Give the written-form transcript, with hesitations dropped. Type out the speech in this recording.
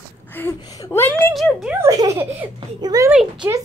When did you do it? You literally just